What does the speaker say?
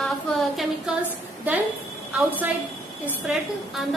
Of chemicals, then outside spread on the.